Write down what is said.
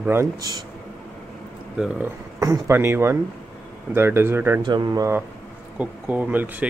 Brunch, the Paneer one, the dessert and some cocoa milkshake.